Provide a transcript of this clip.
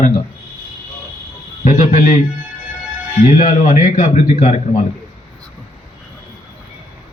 పెద్దపల్లి జిల్లాలో అనేక అభివృద్ధి కార్యక్రమాలు.